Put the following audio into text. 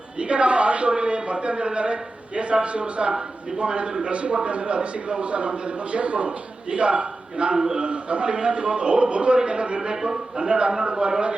ಈಗ ನಾವು ಆಟೋರಿಗೆ ಬರ್ತೇನೆ ಅಂತ ಹೇಳಿದ್ದಾರೆ. KSRTC ಅವರು ಸಹ ಡಿಪೋ ಮ್ಯಾನೇಜರ್ ಕಳಿಸಿಕೊಡ್ತೇನೆ ಅಂದ್ರೆ ಅತಿ ಶೀಘ್ರ ಅವರು ಸಹ ನಮ್ಮ ಜೊತೆ ಬಂದು ಸೇರ್ಕೊಳ್ಳೋದು. ಈಗ ನಾನು ತಮ್ಮಲ್ಲಿ ವಿನಂತಿ ಮಾಡೋದು, ಅವರು ಬರುವವರೆಗೆ ಎಲ್ಲರೂ ಇರಬೇಕು. 12, 12:30 ಒಳಗೆ.